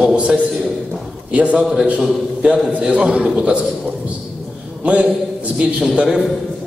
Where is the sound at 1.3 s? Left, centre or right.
Right.